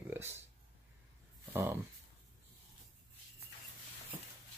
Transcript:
This.